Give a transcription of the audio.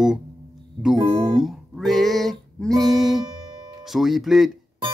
Do, re, mi. So he played.